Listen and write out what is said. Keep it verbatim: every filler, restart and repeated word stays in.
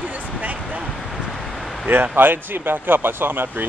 He just backed up. Yeah, I didn't see him back up. I saw him after he.